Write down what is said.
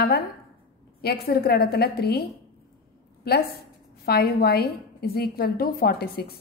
7 x இருக்கிற இடத்துல 3 plus 5y is equal to 46.